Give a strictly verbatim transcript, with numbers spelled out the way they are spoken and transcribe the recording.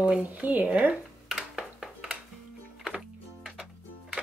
Go in here.